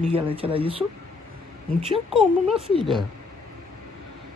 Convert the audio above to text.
Miguelete era isso? Não tinha como, minha filha.